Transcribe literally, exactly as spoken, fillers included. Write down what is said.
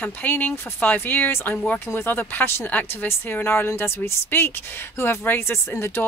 Campaigning for five years. I'm working with other passionate activists here in Ireland as we speak who have raised this in the